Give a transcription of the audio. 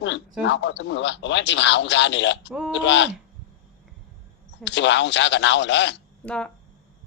หนาวกว่าซุมื้อวะ ประมาณ 15 องศานี่แหละ โอ้ย คิดว่า 15 องศาก็หนาวแล้ว เนาะ